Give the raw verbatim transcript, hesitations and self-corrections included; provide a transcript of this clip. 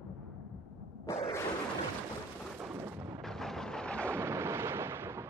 (no speech)